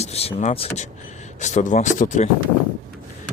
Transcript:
117, 102, 103.